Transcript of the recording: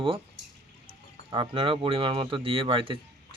আপনারাও পরিমাণ মতো দিয়ে বাড়িতে।